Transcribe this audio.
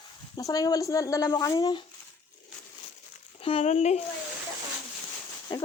Nasaan na yung walis na dala mo kanina? Ha, Ronly?